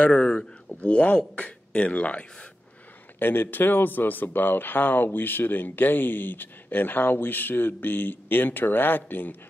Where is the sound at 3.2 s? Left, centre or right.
Left.